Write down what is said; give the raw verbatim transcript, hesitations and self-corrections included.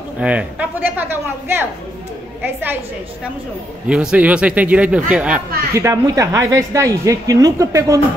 É. Pra poder pagar um aluguel. É isso aí, gente. Tamo junto. E, você, e vocês têm direito mesmo, porque ah, o que dá muita raiva é isso daí, gente que nunca pegou no